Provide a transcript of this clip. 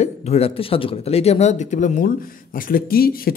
ধরে রাখতে সাহায্য করে। তাহলে এটি আমরা দেখতে পেলাম মূল আসলে কি সেটি।